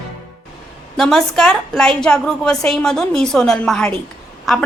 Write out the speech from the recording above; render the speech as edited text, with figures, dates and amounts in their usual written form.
नमस्कार, लाईव्ह जागरूक वसईमधून मी सोनल महाडिक. आपण.